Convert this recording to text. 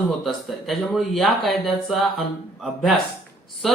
होत असतंय. त्याच्यामुळे या कायद्याचा अभ्यास.